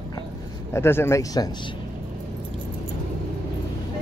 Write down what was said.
That doesn't make sense.